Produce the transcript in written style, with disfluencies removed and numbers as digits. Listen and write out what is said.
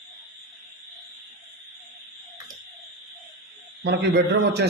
మనకి బెడ్రూమ్ వచ్చేసి.